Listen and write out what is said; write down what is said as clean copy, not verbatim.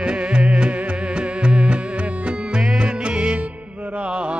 Meni vrati.